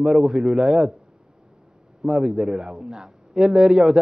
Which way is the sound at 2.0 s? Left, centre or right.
Centre.